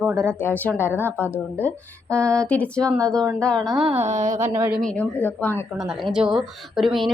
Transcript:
പോകേണ്ട ഒരു അത്യാവശ്യം ഉണ്ടായിരുന്നു. അപ്പോൾ അതുകൊണ്ട് തിരിച്ച് വന്നതുകൊണ്ടാണ് വന്ന വഴി മീനും ഇതൊക്കെ വാങ്ങിക്കൊണ്ട് വന്നത്. അല്ലെങ്കിൽ ജോ ഒരു മീൻ.